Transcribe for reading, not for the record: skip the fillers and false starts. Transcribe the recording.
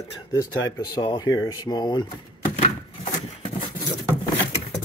This type of saw here, a small one.